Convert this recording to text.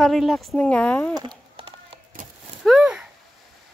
Relax na nga.